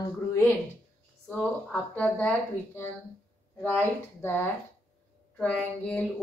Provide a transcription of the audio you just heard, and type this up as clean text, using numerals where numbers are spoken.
Congruent. So after that we can write that triangle.